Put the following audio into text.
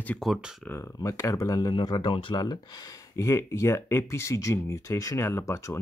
Code መቀየር ብለን ልንረዳው እንችላለን። ይሄ የ APC gene mutation ያለባቸው።